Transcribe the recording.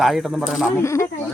ആയിട്ടെന്നും പറഞ്ഞാൽ.